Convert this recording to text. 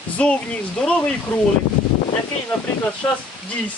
Зовні здоровий кролик, який, наприклад, зараз їсть.